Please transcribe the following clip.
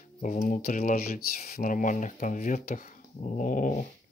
Внутрь ложить в нормальных конвертах. Но.